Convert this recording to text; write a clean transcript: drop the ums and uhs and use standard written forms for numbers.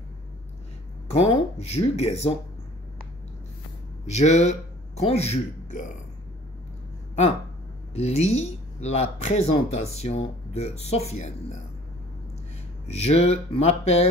Conjugaison. Je conjugue. 1. Lis la présentation de Sofiane. Je m'appelle.